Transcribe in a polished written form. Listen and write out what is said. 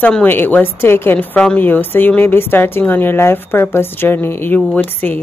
Some way it was taken from you. So you may be starting on your life purpose journey, you would say.